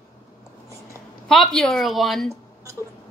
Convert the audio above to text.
Popular one.